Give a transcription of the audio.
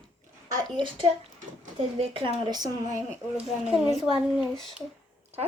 A jeszcze te dwie klamry są moimi ulubionymi. Ten jest ładniejszy. Tak?